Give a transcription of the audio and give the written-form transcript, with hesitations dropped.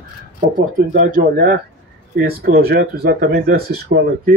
A oportunidade de olhar esse projeto exatamente dessa escola aqui.